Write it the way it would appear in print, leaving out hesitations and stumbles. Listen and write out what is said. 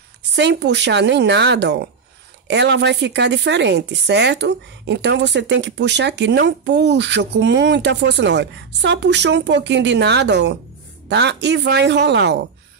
Sem puxar nem nada, ó, ela vai ficar diferente, certo? Então, você tem que puxar aqui. Não puxa com muita força, não, olha. Só puxou um pouquinho de nada, ó, tá? E vai enrolar, ó.